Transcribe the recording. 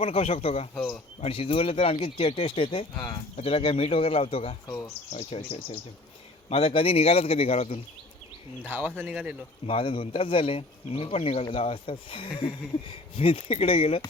पण खाऊ शकतो का? हो. आणि शिजवलं तर आणखी टेस्ट येते? हां. मग त्याला काय मीठ वगैरे लावतो का? हो. अच्छा. माझा कधी निघालात कधी घरातून? 10 वाजता निघालेलो. माझं 2 तास झाले. मी पण निघालो 10 वाजताच. मी तिकडे गेलो.